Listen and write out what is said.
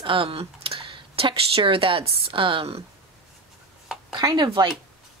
Texture that's kind of like